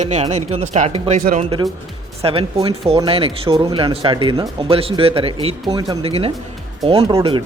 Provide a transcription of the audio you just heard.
തന്നെയാണ്. എനിക്കൊന്ന് starting price around ഒരു 7.49 എക്സ് ഷോറൂമിലാണ് സ്റ്റാർട്ട് ചെയ്യുന്നത്. 9 ലക്ഷം രൂപ തരാം. 8 പോയിൻറ്റ് സംതിങ്ങിന് ഓൺ റോഡ് കിട്ടും.